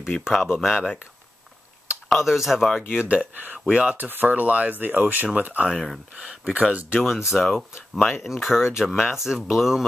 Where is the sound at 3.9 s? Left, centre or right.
Right.